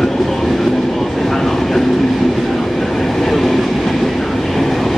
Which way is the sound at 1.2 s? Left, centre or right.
Centre.